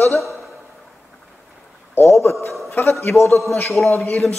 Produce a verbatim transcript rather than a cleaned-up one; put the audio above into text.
Obid, faqat ibodat bilan shug'ullanadigan ilm.